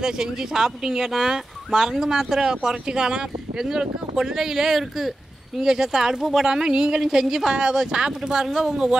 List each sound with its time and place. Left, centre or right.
0.0 s speech: centre
7.0 s speech: centre
8.5 s speech: centre